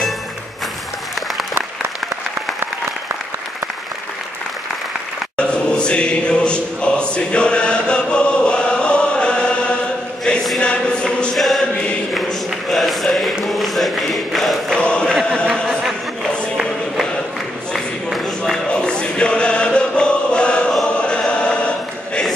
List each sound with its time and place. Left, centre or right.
5.4 s chant: centre
10.6 s a sound: centre
11.3 s choir: centre
12.4 s chant: centre
14.7 s chant: centre
18.7 s choir: centre